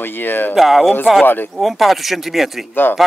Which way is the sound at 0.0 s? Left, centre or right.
Left.